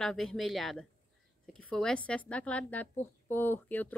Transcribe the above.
Avermelhada. Isso aqui foi o excesso da claridade, porque eu